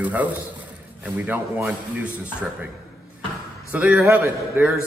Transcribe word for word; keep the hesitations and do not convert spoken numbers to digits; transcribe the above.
New house, and we don't want nuisance tripping. So there you have it. There's